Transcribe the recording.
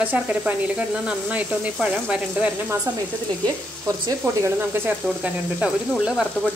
ശർക്കര പാനിയിൽ കിടന്ന് നന്നായിട്ടൊന്ന് ഈ പഴം വരണ്ട് വരണം. ആ സമയത്ത് ഇതിലേക്ക് കുറച്ച് പൊടികൾ നമുക്ക് ചേർത്ത് കൊടുക്കാനുണ്ട് കേട്ടോ. ഒരു നുള്ള് വറുത്ത്.